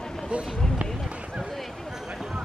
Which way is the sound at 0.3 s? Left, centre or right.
Right.